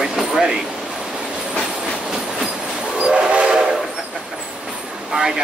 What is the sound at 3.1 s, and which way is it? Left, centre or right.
Train, right.